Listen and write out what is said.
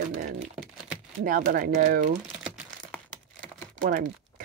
And then now that I know what I'm